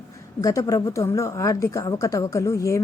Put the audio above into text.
గత ప్రభుత్వంలో ఆర్థిక అవకతవకలు ఏ.